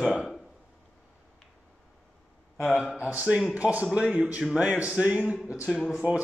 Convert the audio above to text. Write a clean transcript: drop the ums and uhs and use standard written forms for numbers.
I've seen possibly, which you may have seen, the 240.